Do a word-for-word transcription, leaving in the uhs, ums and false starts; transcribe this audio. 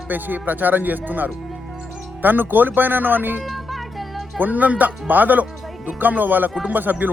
చెప్పేసి ప్రచారం చేస్తున్నారు. తన్ను కోల్పోయినాను అని కొండంత బాధలో, దుఃఖంలో వాళ్ళ కుటుంబ సభ్యులు.